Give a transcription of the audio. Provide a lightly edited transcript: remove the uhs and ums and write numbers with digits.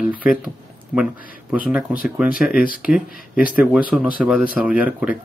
feto? Bueno, pues una consecuencia es que este hueso no se va a desarrollar correctamente.